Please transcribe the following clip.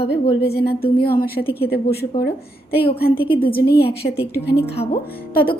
বলবে যে না তুমিও আমার সাথে খেতে বসে পড়ো। তাই ওখান থেকে দুজনেই একসাথে একটুখানি খাবো। ততক্ষণ।